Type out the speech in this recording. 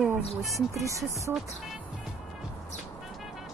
8 3600.